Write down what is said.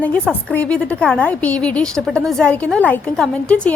Subscribe ചെയ്തിട്ട് കാണുക. ഇപ്പോൾ ഈ വീഡിയോ ഇഷ്ടപ്പെട്ടെന്ന് വിചാരിക്കുന്നു. ലൈക്കും കമൻറ്റും ചെയ്യാൻ.